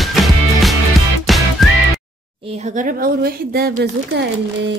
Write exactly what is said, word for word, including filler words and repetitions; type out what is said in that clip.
إيه هجرب أول واحد، ده بازوكا اللي.